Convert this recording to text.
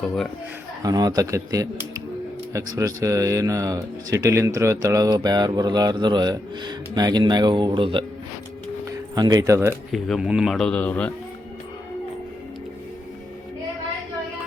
ಅನಾಹುತ ಆಕೈತಿ. ಎಕ್ಸ್ಪ್ರೆಸ್ ಏನು ಸಿಟಿಲಿಂತ್ರ ತೆಳಗೆ ಯಾರು ಬರಲಾರ್ದ್ರ ಮ್ಯಾಗಿನ ಮ್ಯಾಗ ಹೋಗ್ಬಿಡೋದು, ಹಂಗೈತದ. ಈಗ ಮುಂದೆ ಮಾಡೋದು ಅವ್ರು.